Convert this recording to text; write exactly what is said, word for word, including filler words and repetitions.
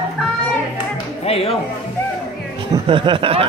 Hey, yo.